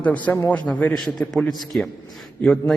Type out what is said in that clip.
Де все можна вирішити по-людськи. І от.